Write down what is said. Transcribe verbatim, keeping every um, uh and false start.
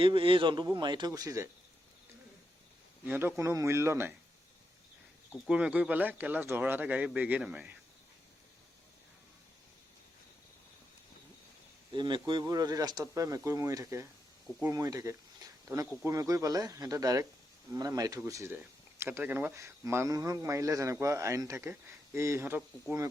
এই এই জন্তুবোৰ মাৰি থৈ গুচি যায়, ইহঁতৰ কোনো মূল্য নাই। কুকুৰ মেকুৰী পালে কেলা জহৰাতে গাড়ী ব্ৰেকেই নামাৰে। এই মেকুৰীবোৰ যদি ৰাস্তাত পায়, মেকুৰী মৰি থাকে, কুকুৰ মৰি থাকে। তাৰমানে কুকুৰ মেকুৰী পালে সিহঁতে ডাইৰেক্ট মানে মাৰি থৈ গুচি যায়। তাতে কেনেকুৱা মানুহক মাৰিলে যেনেকুৱা আইন থাকে, এই ইহঁতক কুকুৰ মেকুৰী।